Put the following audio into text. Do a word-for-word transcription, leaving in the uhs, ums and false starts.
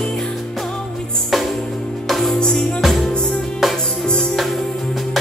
刻可會知，是我衷心的說聲。